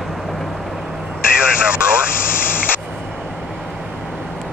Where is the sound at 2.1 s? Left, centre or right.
Left.